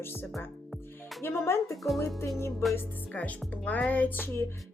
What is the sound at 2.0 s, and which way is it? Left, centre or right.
Speech, left.